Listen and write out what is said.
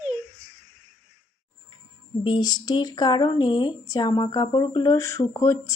বৃষ্টির কারণে জামা কাপড়গুলো শুকোচ্ছে।